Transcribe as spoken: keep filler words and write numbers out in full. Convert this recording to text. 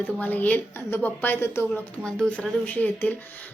तुम्हाला येईल आणि जो पप्पा येतो तो ब्लॉग तुम्हाला दुसऱ्या दिवशी येतील.